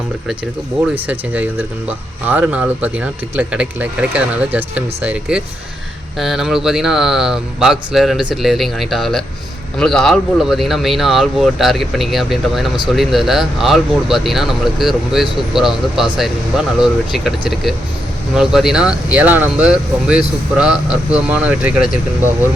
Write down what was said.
Number கிடச்சிருக்கு. Board visa change ஆகி வந்திருக்குன்பா. 6 4 பார்த்தீங்கன்னா ட்ரிக்கில் கிடைக்கல, கிடைக்காதனால ஜஸ்ட்டில் மிஸ் ஆகிருக்கு. நம்மளுக்கு பார்த்தீங்கன்னா பாக்ஸில் ரெண்டு செட்டில் எதுலையும் கனெக்ட் ஆகலை. நம்மளுக்கு ஆல் போர்டில் பார்த்தீங்கன்னா மெயினாக all board target பண்ணிக்க அப்படின்ற மாதிரி நம்ம சொல்லியிருந்ததில் ஆல் போர்டு பார்த்தீங்கன்னா நம்மளுக்கு ரொம்பவே சூப்பராக வந்து பாஸ் ஆகிருக்குன்பா. நல்ல ஒரு வெற்றி கிடச்சிருக்கு. நம்மளுக்கு பார்த்தீங்கன்னா 7ஆம் நம்பர் ரொம்பவே சூப்பராக அற்புதமான வெற்றி கிடச்சிருக்குன்பா. ஒரு.